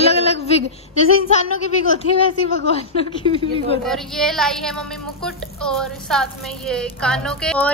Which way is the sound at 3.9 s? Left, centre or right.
Centre.